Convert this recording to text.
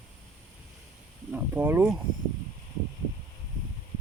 Na polu.